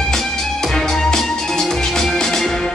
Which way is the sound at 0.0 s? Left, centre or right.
Centre.